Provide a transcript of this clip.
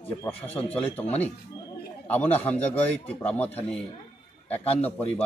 Je prosason choli tongmani, abono hamjagwi Tipra Mothani 51 poribar.